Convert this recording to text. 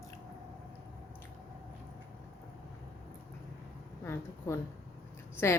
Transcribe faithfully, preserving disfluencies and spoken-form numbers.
มาทุกคน แซ่บ.